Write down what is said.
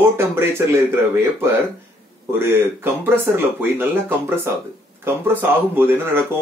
டெம்பரேச்சர்ல இருக்கிற வேப்பர் ஒரு கம்ப்ரஸர்ல போய் நல்லா கம்ப்ரஸ் ஆகுது. கம்ப்ரஸ் ஆகும்போது என்ன நடக்கும்?